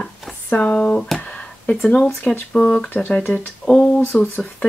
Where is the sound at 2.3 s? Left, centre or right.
Centre.